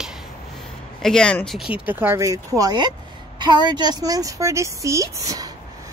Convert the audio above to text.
Again, to keep the car very quiet. Power adjustments for the seats.